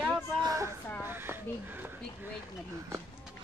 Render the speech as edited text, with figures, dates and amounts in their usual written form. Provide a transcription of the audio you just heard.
Sa big, big wave na beach.